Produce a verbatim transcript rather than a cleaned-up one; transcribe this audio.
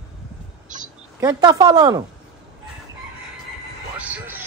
Quem é que tá falando?